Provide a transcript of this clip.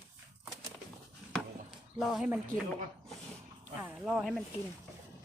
ล่อให้มันกิน ล่อให้มันกิน